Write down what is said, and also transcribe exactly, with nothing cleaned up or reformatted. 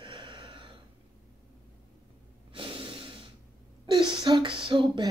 This sucks so bad.